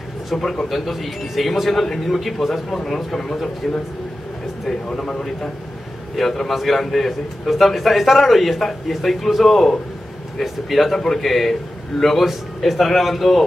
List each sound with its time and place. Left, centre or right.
0.3 s speech: centre
3.6 s speech: centre
4.8 s speech: centre
6.1 s speech: centre